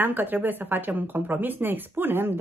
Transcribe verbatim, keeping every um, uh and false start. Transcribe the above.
Că trebuie să facem un compromis, ne expunem.